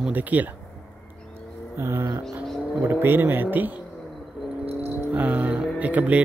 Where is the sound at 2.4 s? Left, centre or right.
Centre.